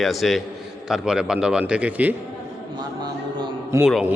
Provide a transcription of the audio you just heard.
আছে, তারপরে বান্দরবান থেকে কি? মারমা, মুরং। মুরং।